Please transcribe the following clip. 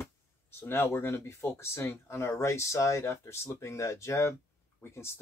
So now we're going to be focusing on our right side after slipping that jab. We can